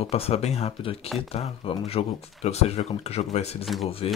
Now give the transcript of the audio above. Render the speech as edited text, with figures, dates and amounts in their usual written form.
Vou passar bem rápido aqui, tá? Vamos jogo pra vocês verem como que o jogo vai se desenvolver.